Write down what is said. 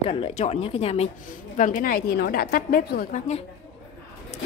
Cần lựa chọn nhé cả nhà mình. Vâng, cái này thì nó đã tắt bếp rồi các bác nhé.